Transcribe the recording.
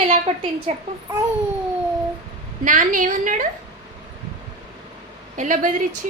ఎలా కొట్టింది చెప్పు. నాన్న ఏమన్నాడు? ఎలా బెదిరించి?